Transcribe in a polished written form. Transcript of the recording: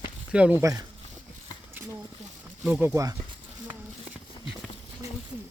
ที่เราลงไป โลกว่า โลกว่า โล 4